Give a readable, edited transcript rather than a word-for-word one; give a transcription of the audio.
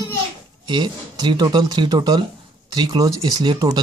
ये 3 total 3 total 3 close, इसलिए total.